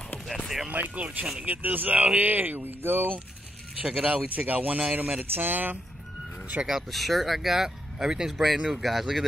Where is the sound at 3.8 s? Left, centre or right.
Right.